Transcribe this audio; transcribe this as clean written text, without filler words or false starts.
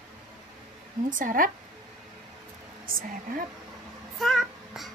Sarap. Sarap. Sarap.